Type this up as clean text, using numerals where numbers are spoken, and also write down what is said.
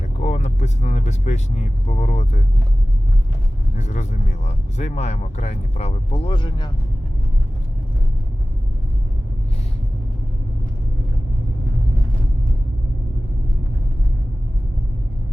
Якого написано небезпечні повороти, незрозуміло. Займаємо крайнє праве положення.